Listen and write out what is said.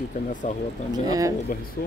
Fica nessa rua também, a Rua Barrissol.